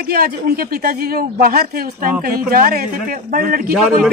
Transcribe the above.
कि आज उनके पिताजी जो बाहर थे उस टाइम कहीं जा रहे थे, लड़की का कोई।